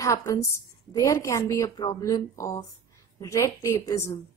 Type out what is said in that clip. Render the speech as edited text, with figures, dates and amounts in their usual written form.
Happens, there can be a problem of red tapeism.